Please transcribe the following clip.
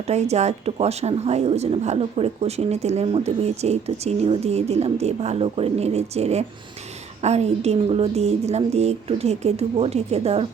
যা একটু কষান হয়, ওই জন্য ভালো করে কষিয়ে নিয়ে তেলের মধ্যে ভেজে এই তো চিনিও দিয়ে দিলাম, দিয়ে ভালো করে নেড়ে চেড়ে আর এই ডিমগুলো দিয়ে দিলাম। দিয়ে একটু ঢেকে দেবো। ঢেকে দেওয়ার।